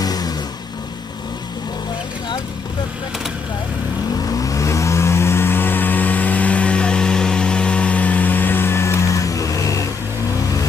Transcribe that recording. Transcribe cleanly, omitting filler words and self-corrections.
(no speech)